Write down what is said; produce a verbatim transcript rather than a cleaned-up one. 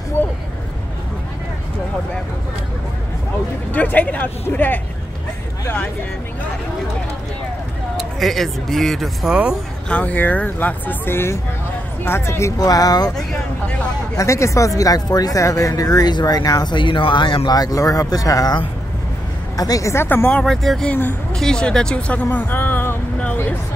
Whoa. You wanna hold the back? Oh, you can do take it out to do that. It is beautiful out here. Lots to see. Lots of people out. I think it's supposed to be like forty-seven degrees right now, so you know I am like, Lord help the child. I think, is that the mall right there, Keena? Keisha, that you were talking about? Um, no, it's